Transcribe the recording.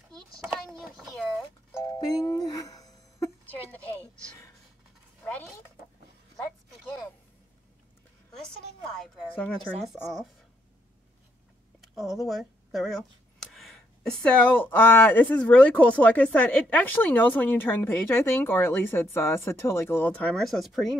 Each time you hear Bing, turn the page. Ready? Let's begin. Listening Library. So I'm going to turn this off all the way. There we go. So this is really cool. So like I said, it actually knows when you turn the page, I think, or at least it's set to like a little timer. So it's pretty